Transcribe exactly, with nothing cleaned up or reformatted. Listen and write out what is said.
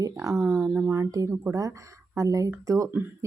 ನಮ್ಮ ಆಂಟಿನೂ ಕೂಡ ಅಲ್ಲೇ ಇತ್ತು.